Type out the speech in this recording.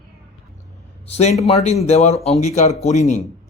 Saint Martin দেওয়ার অঙ্গীকার করিনি।